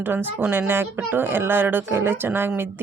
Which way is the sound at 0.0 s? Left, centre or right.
Centre.